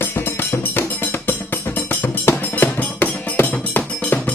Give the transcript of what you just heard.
(no speech)